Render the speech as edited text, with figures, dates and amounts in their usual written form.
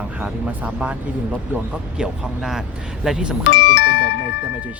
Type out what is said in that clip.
งหาริมทรัพย์บ้านที่ดินรถยนต์ก็เกี่ยวข้องได้ และที่สำคัญคุณเป็น The Magician.